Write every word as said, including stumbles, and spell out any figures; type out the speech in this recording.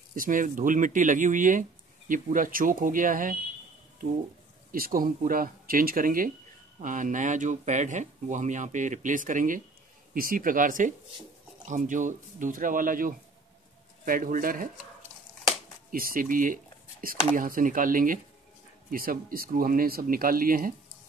इसमें धूल मिट्टी लगी हुई है, ये पूरा चोक हो गया है, तो इसको हम पूरा चेंज करेंगे। नया जो पैड है वो हम यहाँ पे रिप्लेस करेंगे। इसी प्रकार से हम जो दूसरा वाला जो पैड होल्डर है इससे भी ये स्क्रू यहाँ से निकाल लेंगे। ये सब स्क्रू हमने सब निकाल लिए हैं।